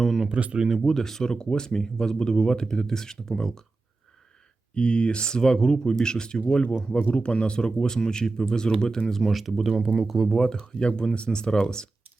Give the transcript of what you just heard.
Пристрої не буде, 48-й вас буде вибивати 5000 помилка. І з VAG-групою більшості Volvo, VAG-група на 48-му чіпі ви зробити не зможете. Буде вам помилку вибивати, як би ви не старалися.